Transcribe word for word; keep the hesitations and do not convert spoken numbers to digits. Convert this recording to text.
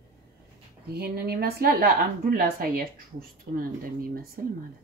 ይሄንን ይመስላል። አንዱን ላሳያችሁ ውስጡ ምን እንደሚመስል ማለት ነው።